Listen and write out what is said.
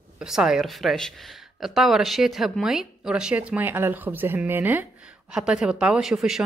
صاير fresh. الطاوة رشيتها بمي ورشيت مي على الخبزة همينة وحطيتها بالطاوة. شوفوا شلون.